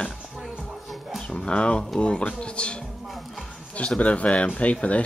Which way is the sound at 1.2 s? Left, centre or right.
Left.